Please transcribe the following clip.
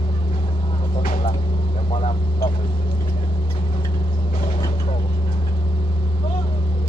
ต้นกันละเดี๋ยวหมอลำรอบดึก